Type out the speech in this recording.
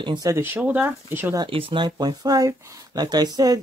Insert the shoulder. The shoulder is 9.5. Like I said,